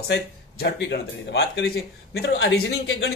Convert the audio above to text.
સહેજ ઝડપી ગણતરીની વાત કરી છે. મિત્રો, આ રીઝનિંગ કે ગણિત.